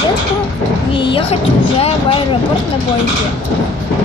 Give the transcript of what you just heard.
Ветку и ехать уже в аэропорт на поезде.